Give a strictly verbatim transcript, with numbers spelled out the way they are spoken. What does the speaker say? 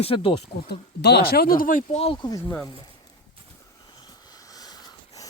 Ще доску. Да, ще одну давай палку візьмемо.